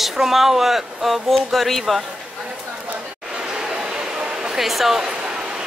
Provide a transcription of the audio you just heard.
From our Volga River. Okay, so.